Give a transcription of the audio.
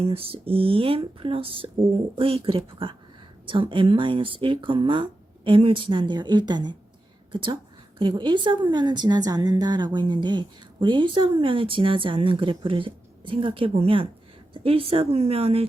2m 플러스 5의 그래프가 점 m-1, m을 지난대요. 일단은. 그쵸? 그리고 1사분면은 지나지 않는다라고 했는데 우리 1사분면을 지나지 않는 그래프를 생각해보면 1사분면을